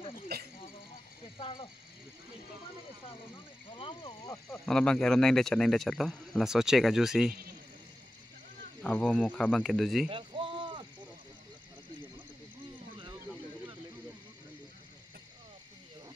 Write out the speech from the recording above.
Non abang ke arum nangde chat nangde chat lo. Laso chek ajo si avo mokha abang ke doji.